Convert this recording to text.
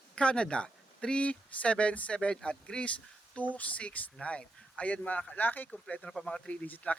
Canada 377 at Greece 269. Ayan mga kalaki, kompleto na pa mga 3-digit lucky.